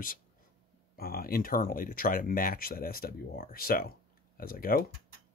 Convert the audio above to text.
Internally to try to match that SWR. So as I go.